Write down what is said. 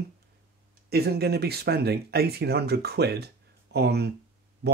Isn't going to be spending 1,800 quid on